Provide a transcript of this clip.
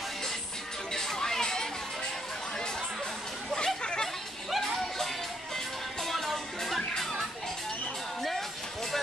No.